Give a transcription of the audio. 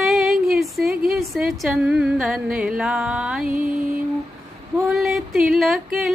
घिस घिस चंदन लाई हूँ। भोले तिलक।